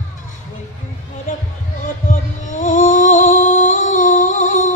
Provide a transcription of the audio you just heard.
বৈকুণ্ঠৰ।